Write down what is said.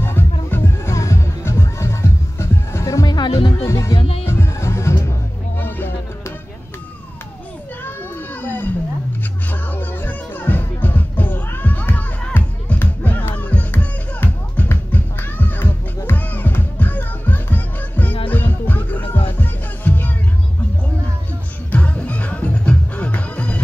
Pero may halo ng tubig yan. Oo daw. May halo. May halo ng tubig o nag-ano siya.